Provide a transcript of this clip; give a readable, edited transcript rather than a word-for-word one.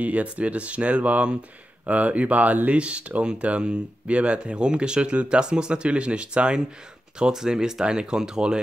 Jetzt wird es schnell warm, überall Licht und wir werden herumgeschüttelt. Das muss natürlich nicht sein. Trotzdem ist eine Kontrolle